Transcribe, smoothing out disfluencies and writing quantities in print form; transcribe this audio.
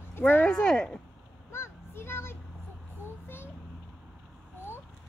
Where is it? Mom, see that like cool thing? Hole?